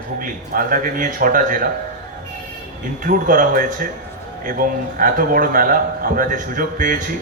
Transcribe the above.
হুগলি, মালদাকে নিয়ে 6টা জেলা ইনক্লুড করা হয়েছে এবং এত বড় মেলা আমরা যে সুযোগ পেয়েছি।